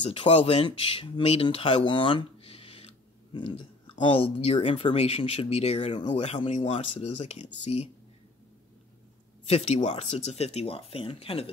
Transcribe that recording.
It's a 12-inch, made in Taiwan. And all your information should be there. I don't know how many watts it is. I can't see. 50 watts. So it's a 50-watt fan. Kind of